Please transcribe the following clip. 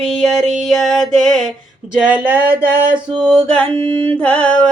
ಜಲದ ಸುಗಂಧವ.